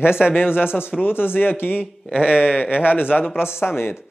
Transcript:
Recebemos essas frutas e aqui é realizado o processamento.